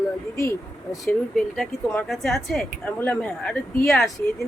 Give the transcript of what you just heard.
দিদি শেরুর বেলটা কি তোমার কাছে আছে? আমি বললাম হ্যাঁ। আরে দিয়ে আসি, এই দিন।